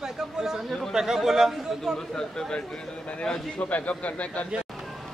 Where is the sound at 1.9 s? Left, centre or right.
Centre.